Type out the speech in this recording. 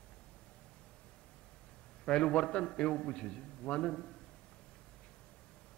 પહેલું વર્તન એવું પૂછે છે, વાંધો નહીં.